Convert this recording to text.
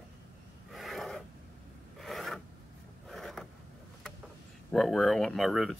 Right where I want my rivet